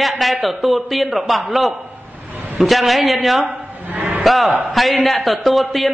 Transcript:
អ្នកដែលទទួលទានរបស់លោកអញ្ចឹងហ៎ញាតិញោម បើហើយអ្នកទទួលទាន។